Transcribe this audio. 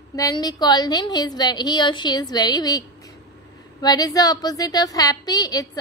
Then we call him, he or she is very weak. What is the opposite of happy? It's